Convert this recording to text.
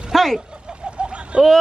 Hey!